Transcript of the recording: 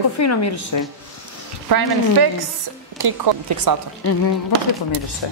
Kako fino miriše. Prime and Fix Kiko fiksator. Baš lijepo miriše.